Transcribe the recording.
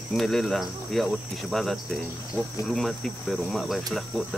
Melel la ya'botikix bala te wokol lumaltik, pero ma ba ya xlaj ko'tantik.